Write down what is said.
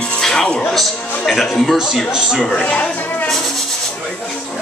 Powerless and at the mercy of Zurg.